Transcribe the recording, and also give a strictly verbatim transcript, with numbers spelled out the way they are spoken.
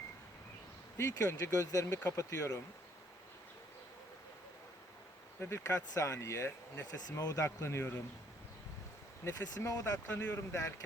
İlk önce gözlerimi kapatıyorum ve birkaç saniye nefesime odaklanıyorum. Nefesime odaklanıyorum derken